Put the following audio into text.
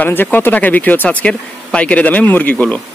পারেন যে কত টাকায় বিক্রি হচ্ছে আজকের পাইকারি দামে মুরগিগুলো।